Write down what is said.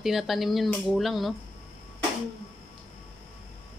Tinatanim niyan magulang, no?